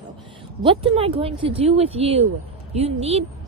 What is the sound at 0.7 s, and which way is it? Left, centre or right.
A woman's voice, centre.